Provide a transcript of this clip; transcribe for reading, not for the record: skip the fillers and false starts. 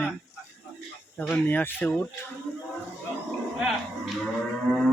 এখন নিয়ে আসছে উট।